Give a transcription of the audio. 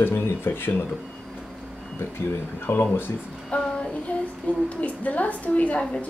That means infection of the bacteria. How long was it? It has been 2 weeks. The last 2 weeks I've actually.